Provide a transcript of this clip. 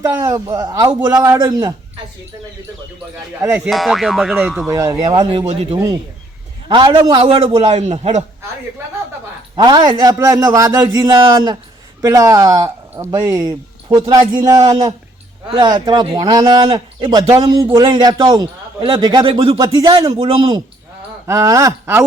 આવું બોલાવા હેડો એમને. આ શેતરના લીધે બધું બગાડ્યું. અરે શેતર તો બગડે તો ભાઈ, રહેવાનું એ બધું તો હું. હા હેડો, હું આવું, હેડો બોલાવ એમને, હેડો. આ એકલા ના આવતા પા. હા, એટલે પેલા એમના વાદળજીના ને પેલા ભાઈ ફોતરાજીના ને પેલા તમારા ભોણાના ને એ બધાને હું બોલાવીને લેતો આવું, એટલે ભેગા ભેગ બધું પતી જાય ને બોલમણું. હા, આવું.